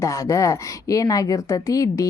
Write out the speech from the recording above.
ಇದ್ದಾಗ ಏನಾಗಿರ್ತತಿ?